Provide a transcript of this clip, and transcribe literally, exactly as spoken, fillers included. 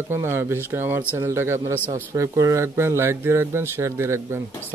আর বিশেষ করে আমার চ্যানেলটাকে আপনারা সাবস্ক্রাইব করে রাখবেন, লাইক দিয়ে রাখবেন, শেয়ার দিয়ে রাখবেন।